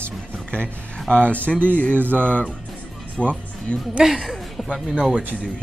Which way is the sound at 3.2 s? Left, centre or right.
Left.